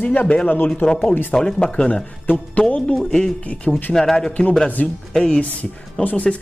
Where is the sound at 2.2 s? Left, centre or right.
Left.